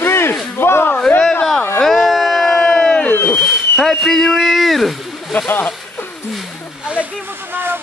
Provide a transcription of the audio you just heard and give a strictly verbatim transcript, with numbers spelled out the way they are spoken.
Trzy, dwa, jeden, ej! Happy New Year! Ale dymu to.